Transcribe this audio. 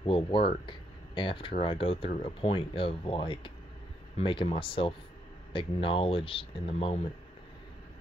will work after I go through a point of like making myself acknowledge in the moment.